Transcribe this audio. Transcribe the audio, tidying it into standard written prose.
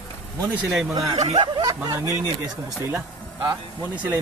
Mo ni sila yung mga ngilngig kay Compostela. Ha? Mo ni sila.